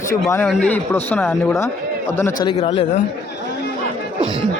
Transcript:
బాగానే ఉంది. ఇప్పుడు వస్తున్నాయి అన్నీ కూడా. పొద్దున్న చలికి రాలేదు.